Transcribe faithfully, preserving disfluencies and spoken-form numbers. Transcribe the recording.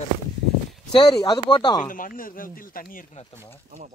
சரி, அது போட்டோம். இந்த மண்ணு இருக்கிற தண்ணி இருக்குன்னு அர்த்தமா? ஆமா.